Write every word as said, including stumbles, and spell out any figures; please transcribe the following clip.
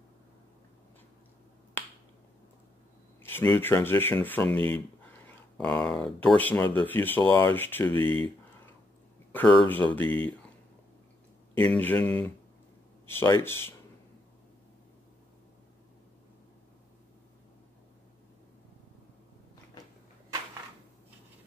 Smooth transition from the uh, dorsum of the fuselage to the curves of the engine sights.